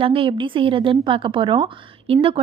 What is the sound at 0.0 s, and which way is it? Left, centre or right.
Speech, right.